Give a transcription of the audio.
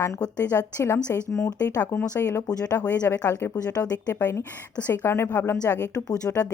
স্নান করতে যাচ্ছিলাম, সেই মুহূর্তেই ঠাকুরমশাই এলো, পুজোটা হয়ে যাবে, কালকের পুজোটাও দেখতে পাইনি, তো সেই কারণে ভাবলাম যে আগে একটু পুজোটা।